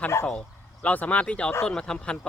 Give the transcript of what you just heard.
พันธุ์ต่อ เราสามารถที่จะเอาต้นมาทำพันธุ์ต่อ